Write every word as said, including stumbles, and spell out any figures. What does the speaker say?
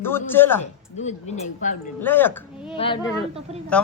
દૂધ છે લા. દૂધ બનાવ્યું, પાવડર. લે એક. પાવડર.